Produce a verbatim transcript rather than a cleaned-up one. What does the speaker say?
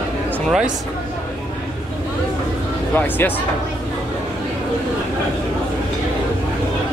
Some rice? Rice, yes.